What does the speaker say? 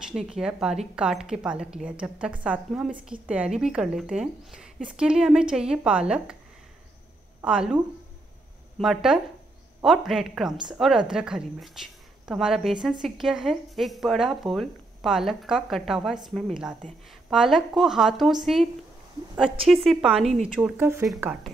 नहीं किया है, बारीक काट के पालक लिया। जब तक साथ में हम इसकी तैयारी भी कर लेते हैं। इसके लिए हमें चाहिए पालक, आलू, मटर और ब्रेड क्रम्स और अदरक, हरी मिर्च। तो हमारा बेसन सिक गया है। एक बड़ा बोल पालक का कटा हुआ इसमें मिला दें। पालक को हाथों से अच्छे से पानी निचोड़ कर फिर काटें।